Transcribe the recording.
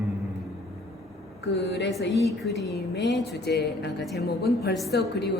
그래서 이 그림의 주제, 아까 제목은 벌써 그리운.